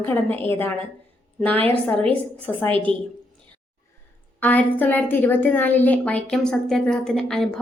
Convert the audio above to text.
സംഘടന ഏതാണ്? Nair service society. 1924-ലെ Vaikom സത്യാഗ്രഹത്തിന്.